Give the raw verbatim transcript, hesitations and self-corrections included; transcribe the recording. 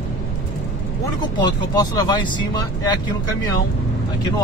O único ponto que eu posso levar em cima é aqui no caminhão, aqui no